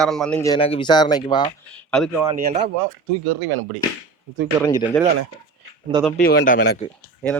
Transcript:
வந்து இங்கே எனக்கு விசாரணைக்கு வா, அதுக்கு வாண்டியேண்டா தூக்கி எறிவேன். இப்படி தூக்கி எறிஞ்சிட்டேன். சரிதானே? இந்த தொப்பி வேண்டாம் எனக்கு. ஏன்னா.